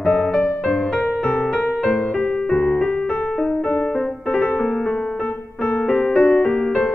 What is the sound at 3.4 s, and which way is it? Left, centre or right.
Music, centre.